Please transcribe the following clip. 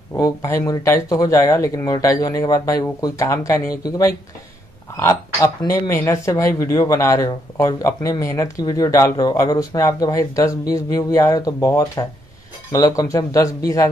वो भाई मोनेटाइज तो हो जाएगा, लेकिन मोनेटाइज होने के बाद भाई वो कोई काम का नहीं है, क्योंकि भाई आप अपने मेहनत से भाई वीडियो बना रहे हो और अपने मेहनत की वीडियो डाल रहे हो, अगर उसमें आपके भाई 10-20 व्यू भी आ रहे हो तो बहुत है, मतलब कम से कम 10-20।